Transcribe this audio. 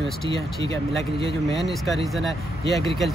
University है, ठीक है, लेकिन ये जो मेन इसका रीज़न है ये एग्रीकल्चर।